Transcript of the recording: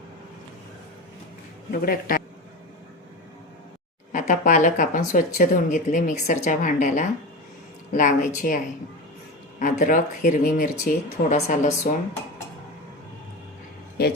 आता पालक आपण स्वच्छ धुवून घेतले, मिक्सरच्या भांड्याला लावायची आहे. अद्रक, हिरवी मिरची, थोडासा लसूण.